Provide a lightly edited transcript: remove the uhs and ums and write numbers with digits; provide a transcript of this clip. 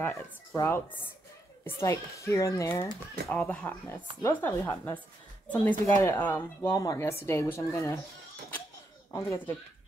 At Sprouts. It's like here and there with all the hot mess. Well, it's not really hot mess. Some things we got at Walmart yesterday, which I'm gonna, I don't think I did a